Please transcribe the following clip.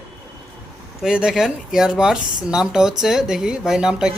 তো এই দেখেন ইয়ারবাডস, নামটা হচ্ছে, দেখি ভাই নামটা কি?